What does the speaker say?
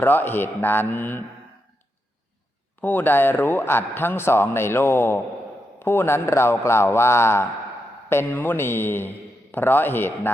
เพราะเหตุนั้น ผู้ใดรู้อรรถทั้งสองในโลก ผู้นั้นเรากล่าวว่า เป็นมุนี เพราะเหตุ